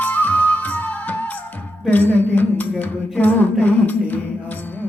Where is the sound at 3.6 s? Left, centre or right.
Left.